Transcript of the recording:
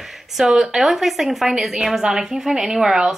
So the only place I can find it is Amazon. I can't find it anywhere else.